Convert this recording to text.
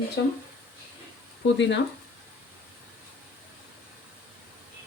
కొంచెం పుదీనా.